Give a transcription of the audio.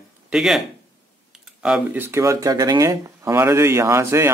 ठीक है। अब इसके बाद क्या करेंगे, हमारा जो यहाँ से।